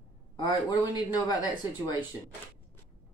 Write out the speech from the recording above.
All right, what do we need to know about that situation?